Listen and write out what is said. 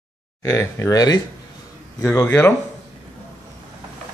Okay, you ready? You gonna go get them?